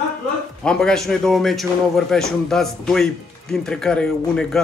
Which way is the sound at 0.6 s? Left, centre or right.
Centre.